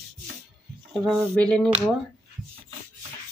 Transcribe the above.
এভাবে বেলে নিব।